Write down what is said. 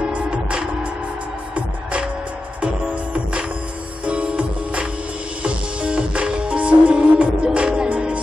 입술에 맴돌아.